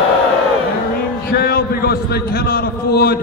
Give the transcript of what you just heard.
They're in jail because they cannot afford.